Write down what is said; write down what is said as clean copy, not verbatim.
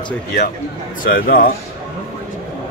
Yeah. So that.